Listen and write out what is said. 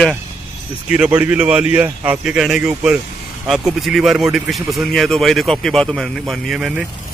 इसकी रबड़ भी लगा ली है आपके कहने के ऊपर। आपको पिछली बार मॉडिफिकेशन पसंद नहीं आया तो भाई देखो आपकी बात तो मानी है मैंने।